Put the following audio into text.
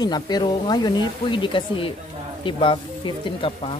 Na, pero ngayon, hindi pwede kasi, diba, 15 ka pa.